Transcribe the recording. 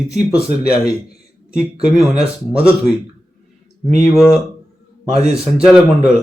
भीती पसरली आहे ती कमी होण्यास मदत होईल. मी व माझे संचालक मंडळ.